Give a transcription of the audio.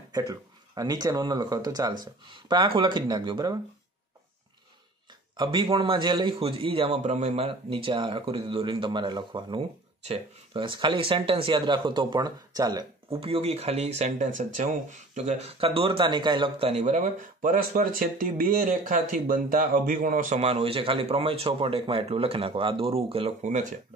એટલું. આ નીચેનું ન લખો તો ચાલશે, પણ આખું લખી જ નાખજો, બરાબર? અભિકોણમાં જે લખ્યું છે એ જ આમાં પ્રમેયમાં નીચે આકૃતિ દોરીને તમારે લખવાનું છે. તો ખાલી સેન્ટેન્સ યાદ રાખો તો પણ ચાલે, ઉપયોગી ખાલી સેન્ટેન્સ જ છે. હું તો કે કાં દોરતા નહીં, કાંઈ લખતા નહીં, બરાબર? પરસ્પર છેદતી બે રેખાથી બનતા અભિકોણો સમાન હોય છે. ખાલી પ્રમેય 6.1માં એટલું લખી નાખો, આ દોરવું કે લખવું નથી. આપણે.